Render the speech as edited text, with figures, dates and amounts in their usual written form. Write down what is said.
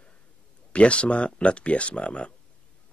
Pjesma nad pjesmama.